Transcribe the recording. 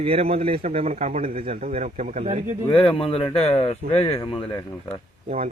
వేరే మందులు వేసినప్పుడు ఏమైనా కనపడింది రిజల్ట్? వేరే కెమికల్? వేరే మందులు అంటే స్ప్రే చేసే మందులు వేసినాం సార్. ఏమంత.